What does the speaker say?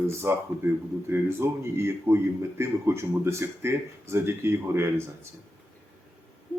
Заходи будуть реалізовані і якої мети ми хочемо досягти завдяки його реалізації?